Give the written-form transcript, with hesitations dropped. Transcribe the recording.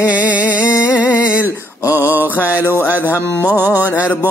אוכלו עד המון.